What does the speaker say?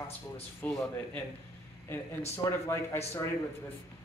Gospel is full of it. And sort of like I started with